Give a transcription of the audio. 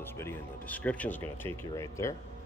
This video in the description is going to take you right there.